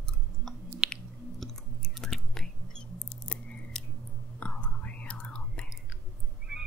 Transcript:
Your little face. All over your little face.